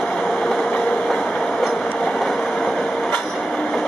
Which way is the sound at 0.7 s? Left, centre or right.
Centre.